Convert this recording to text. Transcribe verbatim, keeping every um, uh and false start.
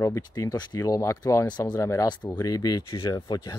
Robiť týmto štýlom. Aktuálne samozrejme rastú hríby, čiže fotia.